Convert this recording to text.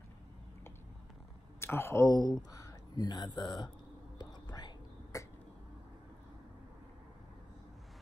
A whole nother prank.